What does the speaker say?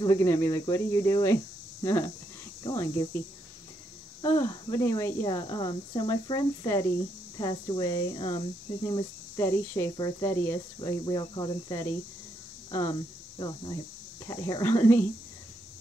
Looking at me like, what are you doing? Go on, Goofy. Oh, but anyway, yeah, so my friend Thetty passed away. His name was Thetty Schaefer, Thaddeus. We all called him Thetty. Oh, I have cat hair on me.